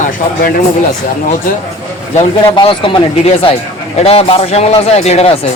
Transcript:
সব ব্র্যান্ডের মোবিল আছে। আপনার হচ্ছে যেমন কি এটা বাজাজ কোম্পানির DDSI, এটা 1200 ml আছে, 1 লিটার আছে।